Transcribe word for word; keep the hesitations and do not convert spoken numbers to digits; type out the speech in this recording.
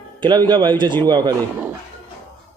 કેટલા વીઘા વાવ્યું છે જીરું આ વખતે?